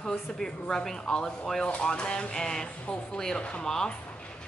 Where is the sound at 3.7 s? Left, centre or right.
Centre.